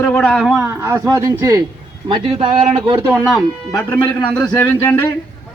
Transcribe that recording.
కూడా ఆస్వాదించి మజ్జిగ తాగాలని కోరుతూ ఉన్నాం. బటర్ మిల్క్ను అందరూ సేవించండి.